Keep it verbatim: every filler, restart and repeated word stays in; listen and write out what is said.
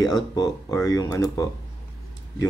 Layout po or yung ano po, yung